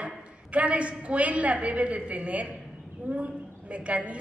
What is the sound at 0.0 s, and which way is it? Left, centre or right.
A woman's voice, right.